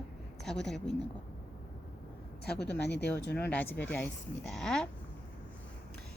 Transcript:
자구 달고 있는 거. 자구도 많이 내어주는 라즈베리 아이스입니다.